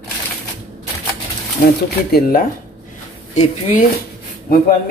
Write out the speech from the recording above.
Mwen tou kite l la. Epi, mwen pral.